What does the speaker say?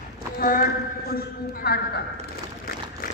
Third, Khushbu Khadka.